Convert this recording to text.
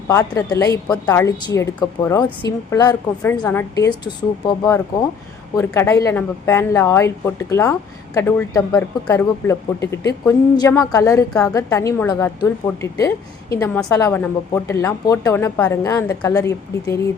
பாத்திரத்தில் இப்போ தாளித்து எடுக்க போகிறோம். சிம்பிளாக இருக்கும் ஃப்ரெண்ட்ஸ், ஆனால் டேஸ்ட்டு சூப்பராக இருக்கும். ஒரு கடாயில் நம்ம பேனில் ஆயில் போட்டுக்கலாம். கடுகு உளுத்தம்பருப்பு, கருவேப்பிலை போட்டுக்கிட்டு கொஞ்சமாக கலருக்காக தனி மிளகாத்தூள் போட்டுட்டு இந்த மசாலாவை நம்ம போட்டுடலாம். போட்டவுடனே பாருங்கள் அந்த கலர் எப்படி தெரியுது.